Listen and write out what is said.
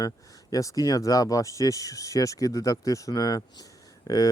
Jaskinia Draba, ścieżki dydaktyczne.